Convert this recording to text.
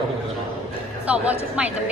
สวชุดใหม่จะ